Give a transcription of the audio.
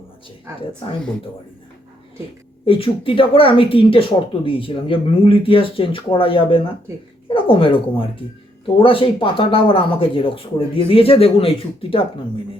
আছে, আমি বলতে পারি না। ঠিক। এই চুক্তিটা করে আমি তিনটে শর্ত দিয়েছিলাম যে মূল ইতিহাস চেঞ্জ করা যাবে না, ঠিক। এরকম এরকম আর কি। তো ওরা সেই পাতাটা আবার আমাকে জেরক্স করে দিয়ে দিয়েছে, দেখুন এই চুক্তিটা আপনার মেনে।